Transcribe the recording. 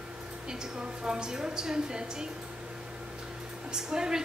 Integral from 0 to infinity of square root.